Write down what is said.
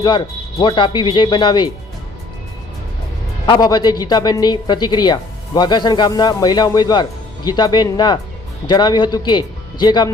ઉમેદવાર વોટ આપી વિજય બનાવે. આ બાબતે ગીતાબેનની પ્રતિક્રિયા. વાઘાસણ ગામના મહિલા ઉમેદવાર ગીતાબેનના જણાવ્યું હતું કે જે ગામના